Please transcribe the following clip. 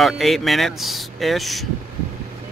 About 8 minutes-ish.